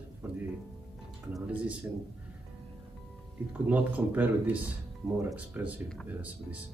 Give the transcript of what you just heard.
For the analysis, and it could not compare with this more expensive, so this.